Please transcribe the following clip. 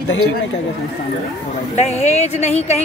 दहेज में क्या क्या संस्थान है? दहेज नहीं कहीं।